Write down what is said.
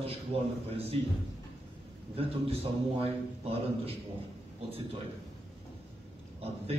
Të shkruar në poezi, vetëm disa muaj pa rënë dëshmor, po citoj. Atdhe.